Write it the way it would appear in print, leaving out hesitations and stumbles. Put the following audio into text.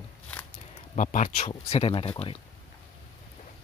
বা পারছো সেটা ম্যাটার করে।